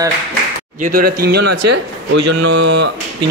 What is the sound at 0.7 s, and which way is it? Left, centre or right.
Speech, right.